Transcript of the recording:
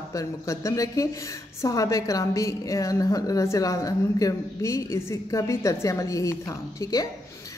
पर मुकदम रखें। सहाबा कराम भी रज़ी अल्लाह के भी इसी का भी तर्ज़ अमल यही था, ठीक है।